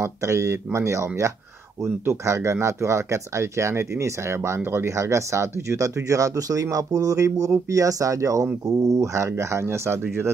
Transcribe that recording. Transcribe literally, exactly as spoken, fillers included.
Treatment ya Om ya. Untuk harga natural cat's eye kyanite ini saya bandrol di harga satu juta tujuh ratus lima puluh ribu rupiah saja omku. Harga hanya satu juta.